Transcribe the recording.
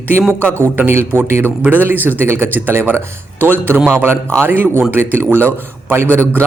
திமுக கூட்டணியில் போட்டியிடும் விடுதலை சிறுத்தைகள் கட்சி தலைவர் தொல் திருமாவளவன் அரியலூர் ஒன்றியத்தில் உள்ள பல்வேறு